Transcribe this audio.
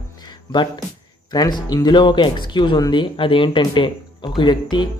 But friends, ఇందులో ఒక excuse ఉంది. అదేంటంటే ఒక వ్యక్తి